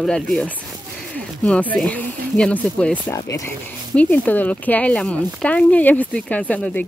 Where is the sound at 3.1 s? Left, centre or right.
Left.